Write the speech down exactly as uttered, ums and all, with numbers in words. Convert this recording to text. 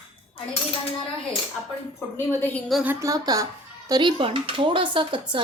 आणि मी घालणार आहे, आपण फोडणीमध्ये हिंग घातला होता तरी पण थोडासा कच्चा.